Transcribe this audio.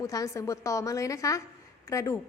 อุทานเสริมบทต่อมาเลยนะคะ กระดูก